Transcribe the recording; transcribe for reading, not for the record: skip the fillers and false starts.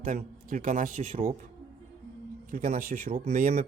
Kilkanaście śrub. Kilkanaście śrub. Myjemy.